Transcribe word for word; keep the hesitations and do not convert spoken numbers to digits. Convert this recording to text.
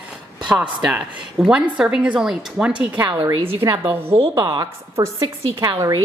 Pasta. One serving is only twenty calories. You can have the whole box for sixty calories.